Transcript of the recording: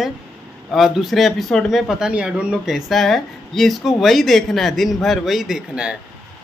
दूसरे एपिसोड में, पता नहीं, I don't know कैसा है ये, इसको वही देखना है, दिन भर वही देखना है।